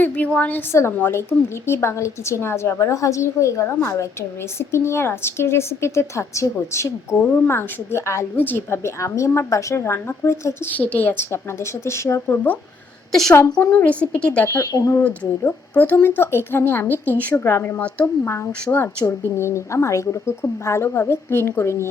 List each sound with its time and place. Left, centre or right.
0.0 s a woman's voice: centre
0.7 s a woman's voice: left
8.4 s a woman's voice: left
10.7 s a woman's voice: left
13.1 s a woman's voice: centre
13.3 s a woman's voice: left
13.7 s a woman's voice: centre
14.4 s a woman's voice: left
15.0 s a woman's voice: centre; by 21.8 s left